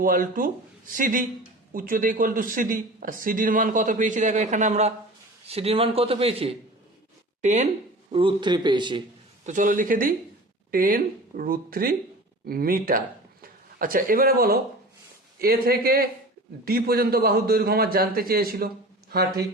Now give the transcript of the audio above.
Equal to CD, উচ্চতা equal to CD. আর সিডির মান কত পেয়েছি? দেখো, এখানে আমরা সিডির মান কত পেয়েছি? 10 √3 পেয়েছি। তো চলো লিখে দিই, 10 √3 মিটার। আচ্ছা, এবারে বলো, এ থেকে ডি পর্যন্ত বাহুর দৈর্ঘ্য আমার জানতে চেয়েছিল। হ্যাঁ, ঠিক।